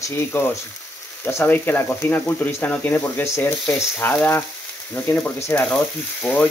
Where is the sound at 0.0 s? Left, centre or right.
Left.